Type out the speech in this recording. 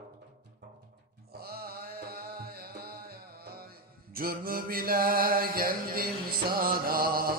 Cürmüm ile geldim sana.